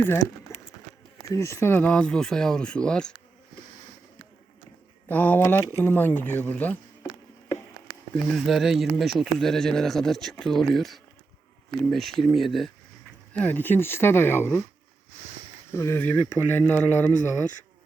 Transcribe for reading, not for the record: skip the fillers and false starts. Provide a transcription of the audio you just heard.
Güzel. Üçüncü çıtada da az da olsa yavrusu var. Daha havalar ılıman gidiyor burada. Gündüzlere 25-30 derecelere kadar çıktığı oluyor. 25-27. Evet, ikinci çıta da yavru. Gördüğünüz gibi polenli arılarımız da var.